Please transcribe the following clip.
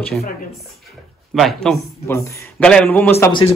Fragrância. Vai, então, pronto. Galera, não vou mostrar vocês o